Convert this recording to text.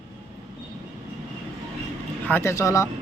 हा त्याच्यावाला.